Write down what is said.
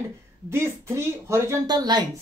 These three horizontal lines.